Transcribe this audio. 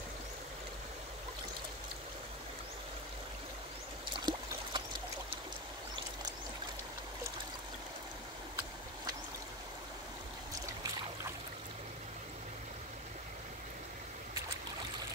(no speech)